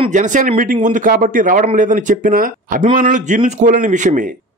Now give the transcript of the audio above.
Janasena meeting ఉంది కాబట్టి రావడం లేదని చెప్పినా అభిమానులు జీర్ణించుకోలేని విషయమే.